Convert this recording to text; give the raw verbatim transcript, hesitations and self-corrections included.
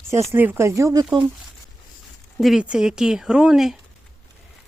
Ця сливка з дзьобиком. Дивіться, які грони.